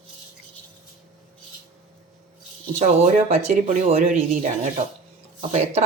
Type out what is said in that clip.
എന്നുവെച്ചാൽ ഓരോ പച്ചരിപ്പൊടിയും ഓരോ രീതിയിലാണ് കേട്ടോ. അപ്പോൾ എത്ര